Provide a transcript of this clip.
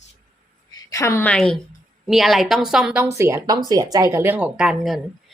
ทำไม มีอะไรต้องซ่อมต้องเสียต้องเสียใจกับเรื่องของการเงิน